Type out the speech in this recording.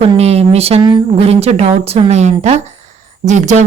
కొన్ని మిషన్ గురించి డౌట్స్ ఉన్నాయంట. జిగ్జాగ్.